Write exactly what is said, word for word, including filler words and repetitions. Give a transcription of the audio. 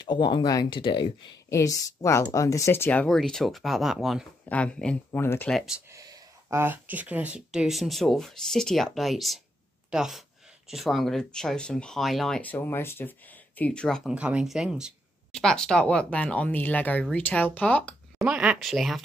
What I'm going to do is, well, on the city, I've already talked about that one um, in one of the clips. Uh, just gonna do some sort of city updates stuff, just where I'm gonna show some highlights almost of future up and coming things. Just about to start work then on the Lego Retail Park. I might actually have